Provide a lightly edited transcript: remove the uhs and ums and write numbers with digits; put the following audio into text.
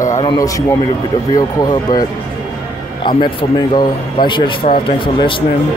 I don't know if she want me to video call her, but I'm at Flamingo. Like, share, subscribe. Thanks for listening.